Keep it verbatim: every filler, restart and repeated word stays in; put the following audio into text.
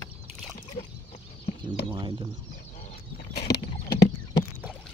Yun mga idol.